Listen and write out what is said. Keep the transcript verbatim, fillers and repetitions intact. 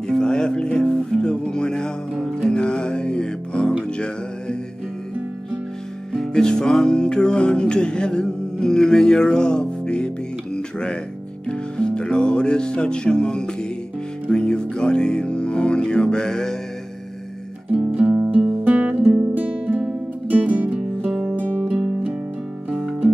If I have left a woman out, then I apologize. It's fun to run to heaven when you're off the beaten track. The Lord is such a monkey when you've got him on your back.